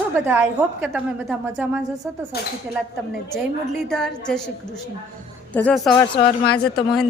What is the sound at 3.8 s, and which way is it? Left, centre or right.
Speech, centre.